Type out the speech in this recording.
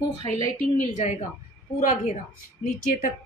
Highlighting मिल जाएगा, पूरा घेरा नीचे तक।